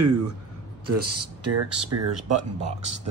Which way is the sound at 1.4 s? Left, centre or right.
Right.